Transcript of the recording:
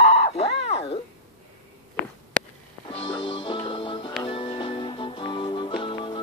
Wow.